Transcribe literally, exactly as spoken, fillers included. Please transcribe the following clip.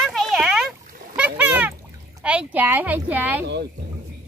Hay vậy? Hay trời, hay trời.